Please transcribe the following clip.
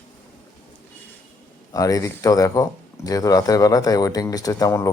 আর এদিকটাও দেখো, যেহেতু রাতের বেলা তাই ওয়েটিং লিস্টে তেমন লোক।